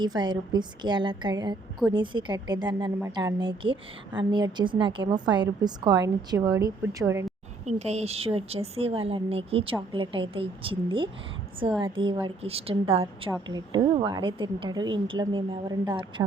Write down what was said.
5 రూపీస్కి అలా కొనేసి కట్టేదాన్ని అనమాట అన్నయ్యకి. అన్నయ్య వచ్చేసి నాకేమో 5 రూపీస్ కాయిన్ ఇచ్చేవాడు. ఇప్పుడు చూడండి, ఇంకా యశ్ వచ్చేసి వాళ్ళ అన్నయ్యకి చాక్లెట్ అయితే ఇచ్చింది. సో అది వాడికి ఇష్టం డార్క్ చాక్లెట్, వాడే తింటాడు. ఇంట్లో మేము ఎవరు డార్క్ చాక్లెట్.